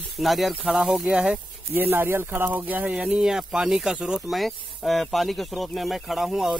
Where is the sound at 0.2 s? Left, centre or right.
Centre.